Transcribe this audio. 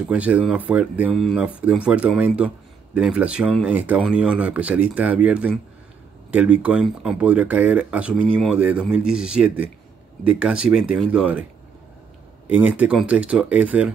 Consecuencia de un fuerte aumento de la inflación en Estados Unidos, los especialistas advierten que el Bitcoin aún podría caer a su mínimo de 2017 de casi 20.000 dólares. En este contexto, Ether.